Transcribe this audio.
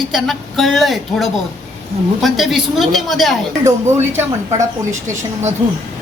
त्यांना कळलंय थोडं बहुत, पण ते विस्मृतीमध्ये आहे. डोंबिवलीच्या मनपाडा पोलीस स्टेशनमधून.